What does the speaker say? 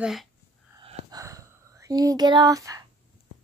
You get off.